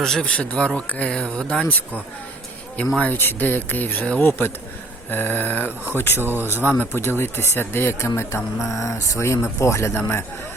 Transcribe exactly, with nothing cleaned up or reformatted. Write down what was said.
Проживши два роки в Гданську і маючи деякий вже опит, е, хочу з вами поділитися деякими там е, своїми поглядами.